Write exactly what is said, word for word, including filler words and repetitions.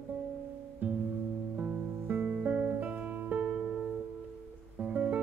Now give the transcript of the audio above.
(no speech)